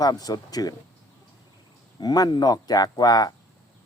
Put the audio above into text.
ความสดชื่น มันนอกจากว่า